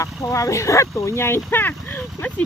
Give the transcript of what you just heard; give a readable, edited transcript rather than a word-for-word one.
เพราะว่าเวลาตัวใหญ่มามันสิ